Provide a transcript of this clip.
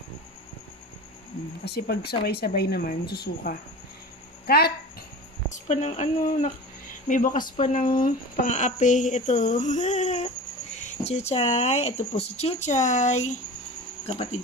Kasi pag sabay-sabay naman, susuka. Cut! Bakas pa ng ano, may bakas pa ng pang-ape. Ito. Chuchay. Ito po si Chuchay. Kapatid.